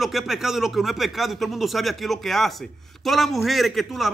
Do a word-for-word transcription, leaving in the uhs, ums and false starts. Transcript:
Lo que es pecado y lo que no es pecado, y todo el mundo sabe aquí lo que hace. Todas las mujeres que tú la